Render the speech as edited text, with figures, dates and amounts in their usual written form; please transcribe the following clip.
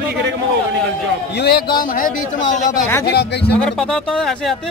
ये एक गांव है बीच में होगा। अगर पता होता तो ऐसे आते।